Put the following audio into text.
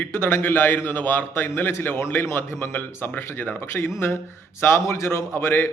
വീട്ടുതടങ്കലിലായിരുന്നു എന്ന വാർത്ത ഇന്നലെ ചില ഓൺലൈൻ മാധ്യമങ്ങൾ സംപ്രേഷണം ചെയ്തതാണ്. പക്ഷേ ഇന്ന് സാമുവൽ ജെറോം അവരെ